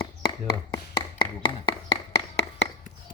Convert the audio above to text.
Yo. Di mana?